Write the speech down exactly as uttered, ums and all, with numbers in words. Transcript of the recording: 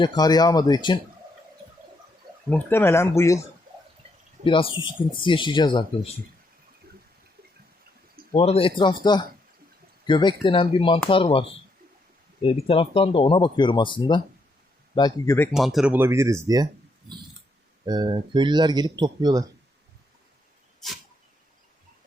Kar yağmadığı için muhtemelen bu yıl biraz su sıkıntısı yaşayacağız arkadaşlar. Bu arada etrafta göbek denen bir mantar var. Ee, bir taraftan da ona bakıyorum aslında. Belki göbek mantarı bulabiliriz diye. Ee, köylüler gelip topluyorlar.